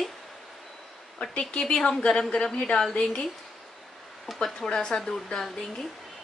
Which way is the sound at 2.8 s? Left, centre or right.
Left.